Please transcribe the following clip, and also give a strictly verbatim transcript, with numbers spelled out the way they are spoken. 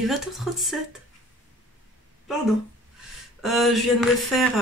Il est vingt heures trente-sept. Pardon. Euh, je viens de me faire